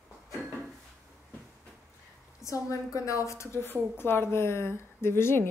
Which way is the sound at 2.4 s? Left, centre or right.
Left.